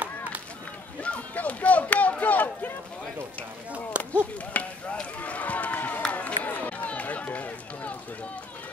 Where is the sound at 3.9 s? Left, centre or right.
Right.